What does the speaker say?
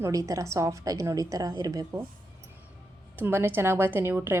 ನೋಡಿ, ಈ ಥರ ಸಾಫ್ಟಾಗಿ ನೋಡಿ ಈ ಥರ ಇರಬೇಕು. ತುಂಬಾ ಚೆನ್ನಾಗಿ ಬರುತ್ತೆ, ನೀವು ಟ್ರೈ.